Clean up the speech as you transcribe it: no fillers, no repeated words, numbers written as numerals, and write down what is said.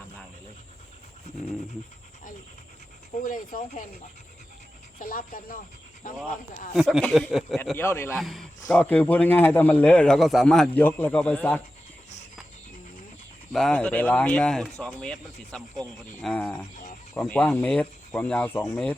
ำล้างได้เลย อืม อันปูได้สองแผ่นบ่สลับกันเนาะทำความสะอาด แผ่นเดียวนี่ละ ก็คือพูดง่ายๆถ้ามันเลอะเราก็สามารถยกแล้วก็ไปซัก ได้ไปล้างได้ เมตรคูณ2 เมตรมันสีซ้ำกงพอดี ความกว้างเมตร ความยาว2 เมตร